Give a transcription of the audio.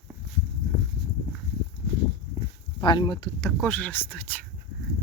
Пальми тут також ростуть.